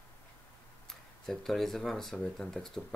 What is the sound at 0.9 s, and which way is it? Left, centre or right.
Speech, centre.